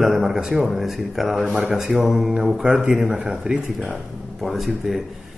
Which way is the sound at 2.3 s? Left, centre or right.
Centre.